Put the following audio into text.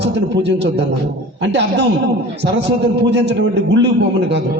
సరస్వతిని పూజించొద్దన్నారు. అంటే అర్థం సరస్వతిని పూజించడం అంటే గుళ్ళకి పోమని కాదు.